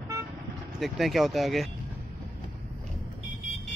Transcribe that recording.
देखते हैं क्या होता है आगे।